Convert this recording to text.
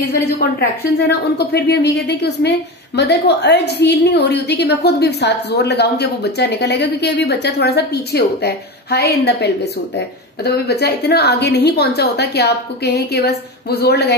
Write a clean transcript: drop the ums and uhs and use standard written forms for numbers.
वाले जो कॉन्ट्रैक्शंस है ना, उनको फिर भी हम ये कहते हैं कि उसमें मदर को अर्ज फील नहीं हो रही होती कि मैं खुद भी साथ जोर लगाऊं कि वो बच्चा निकलेगा, क्योंकि अभी बच्चा थोड़ा सा पीछे होता है, high in the pelvis होता है, मतलब अभी बच्चा इतना आगे नहीं पहुंचा होता कि आपको कहें कि बस वो जोर लगाए।